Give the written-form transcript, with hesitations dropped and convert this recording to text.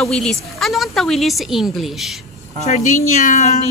Tawilis. Ano ang tawilis sa English? Sardinia.